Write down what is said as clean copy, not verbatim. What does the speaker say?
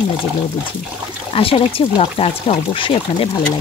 আমরা যেগুলো বুঝি। আশা রাখছি ব্লগটা আজকে অবশ্যই আপনাদের ভালো লাগবে।